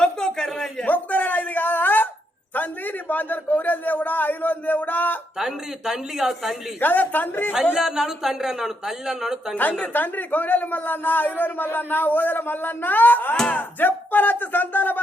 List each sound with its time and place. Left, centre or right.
0.0 s a sound: centre
0.9 s a sound: left
2.6 s speech: left
5.4 s speech: centre
6.7 s speech: left
7.8 s speech: centre
9.8 s speech: left